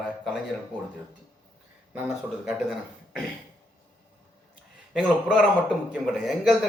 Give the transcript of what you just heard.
கலைஞர்களுக்கும் ஒரு திருப்தி. நான் என்ன சொல்கிறது கரெக்டு தானே? எங்களுக்கு ப்ரோக்ராம் மட்டும் முக்கியம் கிடையாது. எங்களது.